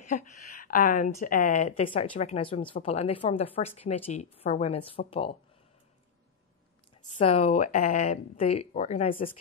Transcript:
And they started to recognise women's football, and they formed their first committee for women's football. So they organised this.